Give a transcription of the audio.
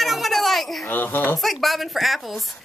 I don't want to like, It's like bobbing for apples.